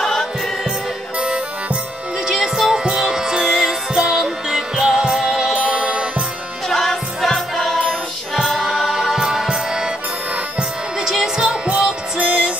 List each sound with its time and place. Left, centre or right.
0.0 s music: centre
2.2 s music: centre
6.7 s music: centre
8.4 s music: centre
11.1 s music: centre